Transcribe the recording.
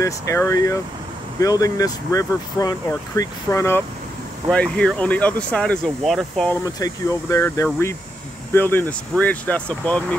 This area, building this riverfront or creek front up right here. On the other side is a waterfall. I'm gonna take you over there. They're rebuilding this bridge that's above me.